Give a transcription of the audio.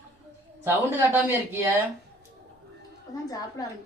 Sound காட்டாம இருக்கிய. இப்பதான் சாப்பிட.